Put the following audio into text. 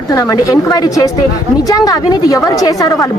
Enquiry చేస్తే నిజంగా అవినీతి ఎవరు చేశారో వాళ్ళు.